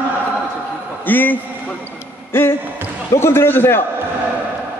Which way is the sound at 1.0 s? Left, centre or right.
Left.